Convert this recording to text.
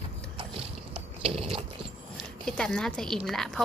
พี่แต้มน่าจะอิ่มละเพราะ